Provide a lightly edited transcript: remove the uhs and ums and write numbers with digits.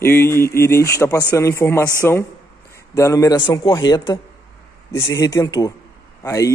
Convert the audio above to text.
Eu irei estar passando a informação da numeração correta desse retentor. Aí.